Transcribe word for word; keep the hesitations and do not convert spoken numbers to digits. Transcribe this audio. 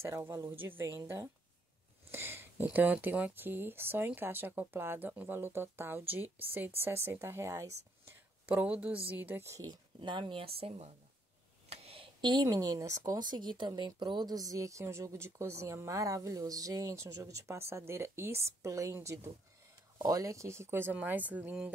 Será o valor de venda. Então, eu tenho aqui, só em caixa acoplada, um valor total de cento e sessenta reais produzido aqui na minha semana. E, meninas, consegui também produzir aqui um jogo de cozinha maravilhoso. Gente, um jogo de passadeira esplêndido. Olha aqui que coisa mais linda.